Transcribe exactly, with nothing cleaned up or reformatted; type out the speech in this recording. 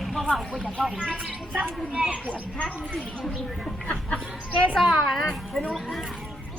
บ่เว้าบ่อยากเว้าตั้งคุณก็ปวดข้าง เกสรนะ ไปดู